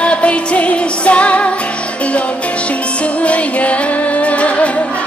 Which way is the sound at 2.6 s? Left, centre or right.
Left.